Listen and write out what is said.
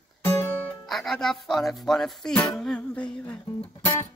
I got that funny, funny feeling, baby.